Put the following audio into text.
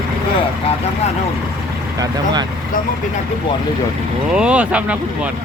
เออการทำงานเฮานี่ การทำงาน เรามันเป็นนักฟุตบอลเลยเดี๋ยวนี้ โอ้ทำนักฟุตบอล